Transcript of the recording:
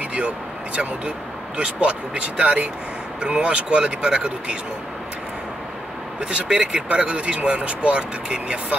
Video, diciamo due spot pubblicitari per una nuova scuola di paracadutismo. Dovete sapere che il paracadutismo è uno sport che mi